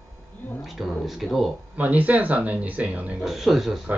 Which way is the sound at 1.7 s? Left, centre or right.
Right.